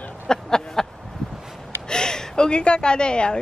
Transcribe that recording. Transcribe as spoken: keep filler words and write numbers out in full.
Ou gen kaka dèyè.